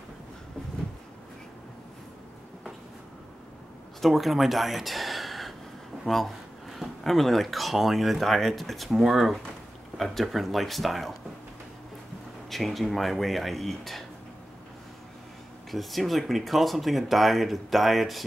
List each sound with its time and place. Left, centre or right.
4.0 s speech: centre
12.4 s speech: centre
15.7 s speech: centre